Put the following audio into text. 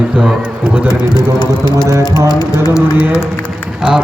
উপজেলা নির্বাহী কর্মকর্তা মহোদয় এখন বেলুন উড়িয়ে।